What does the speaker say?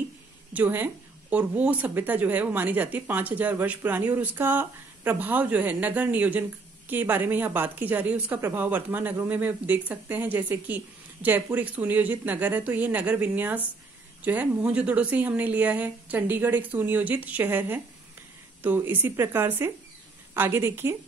जो है और वो सभ्यता जो है वो मानी जाती है 5000 वर्ष पुरानी, और उसका प्रभाव जो है नगर नियोजन के बारे में यहाँ बात की जा रही है, उसका प्रभाव वर्तमान नगरों में देख सकते हैं। जैसे कि जयपुर एक सुनियोजित नगर है, तो ये नगर विन्यास जो है मोहनजोदड़ो से ही हमने लिया है। चंडीगढ़ एक सुनियोजित शहर है। तो इसी प्रकार से आगे देखिए।